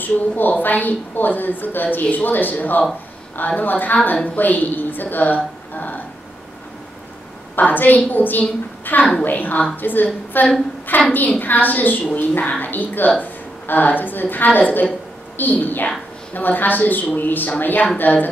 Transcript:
书或翻译或者是这个解说的时候，那么他们会以这个把这一部经判为哈，就是判定它是属于哪一个就是它的这个义理呀，那么它是属于什么样的这